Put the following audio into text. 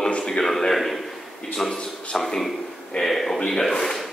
To your learning. It's not something obligatory.